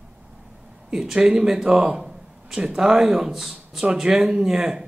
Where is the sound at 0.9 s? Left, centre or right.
Centre.